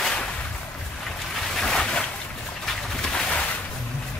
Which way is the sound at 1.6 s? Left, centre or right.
Centre.